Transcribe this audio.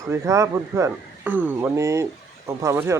สวัสดีครับเพื่อนๆ วันนี้ผมพามาเที่ยว